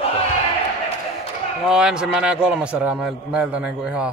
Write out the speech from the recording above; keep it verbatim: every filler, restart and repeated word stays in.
No ensimmäinen ja kolmas erä meiltä niinku ihan.